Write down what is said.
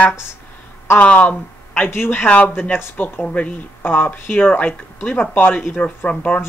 I do have the next book already here. I believe I bought it either from Barnes.